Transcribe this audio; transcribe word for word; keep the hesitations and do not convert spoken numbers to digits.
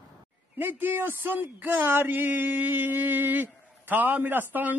Ne diyorsun gari? Tamir.